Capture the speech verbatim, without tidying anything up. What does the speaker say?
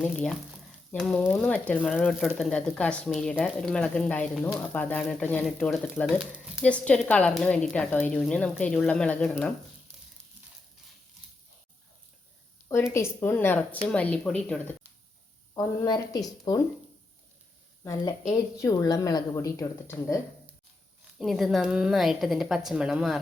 ഇല്ല. ഞാൻ മൂന്ന് വറ്റൽമുളക് ഇട്ട് കൊടുത്തിട്ടുണ്ട്. അത് കാശ്മീരിയുടെ ഒരു മുളകുണ്ടായിരുന്നു, അപ്പോൾ അതാണ് കേട്ടോ ഞാൻ ഇട്ട് കൊടുത്തിട്ടുള്ളത്. ജസ്റ്റ് ഒരു കളറിന് വേണ്ടിയിട്ടാട്ടോ. എരിവിന് നമുക്ക് എരിവുള്ള മുളക് ഇടണം. ഒരു ടീസ്പൂൺ നിറച്ച് മല്ലിപ്പൊടി ഇട്ട് കൊടുത്തിട്ട് ഒന്നര ടീസ്പൂൺ നല്ല എരിവുള്ള മുളക് പൊടി ഇട്ട് കൊടുത്തിട്ടുണ്ട്. ഇനി ഇത് നന്നായിട്ട് ഇതിന്റെ പച്ചമണം മാറി.